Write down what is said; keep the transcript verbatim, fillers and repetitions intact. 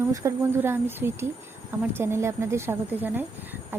নমস্কার বন্ধুরা, আমি সুইটি, আমার চ্যানেলে আপনাদের স্বাগত জানাই।